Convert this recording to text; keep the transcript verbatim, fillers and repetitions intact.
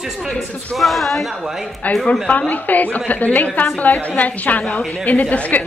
Just click subscribe, and that way over on Family Fizz. I'll put the link down below to their channel in the description.